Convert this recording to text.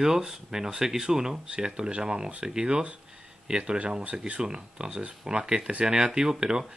X2 menos x1, si a esto le llamamos x2 y a esto le llamamos x1. Entonces, por más que este sea negativo, pero